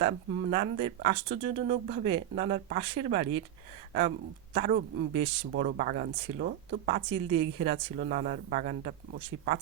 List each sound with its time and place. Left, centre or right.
0.0 s speech: centre
4.5 s speech: right